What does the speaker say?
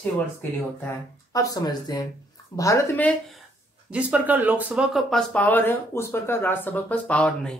6 वर्ष के लिए होता है। अब समझते हैं, भारत में जिस प्रकार लोकसभा के पास पावर है उस प्रकार राज्यसभा के पास पावर नहीं।